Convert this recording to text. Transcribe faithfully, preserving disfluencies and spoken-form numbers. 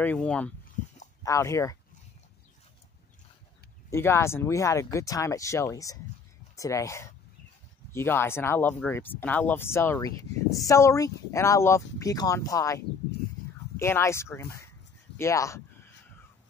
Very warm out here. You guys, and we had a good time at Shelly's today. You guys, and I love grapes, and I love celery. Celery, and I love pecan pie and ice cream. Yeah.